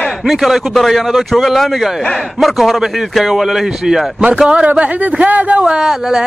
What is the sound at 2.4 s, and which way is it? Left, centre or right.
Music, centre.